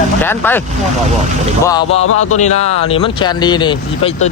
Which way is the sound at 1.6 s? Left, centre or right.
Centre.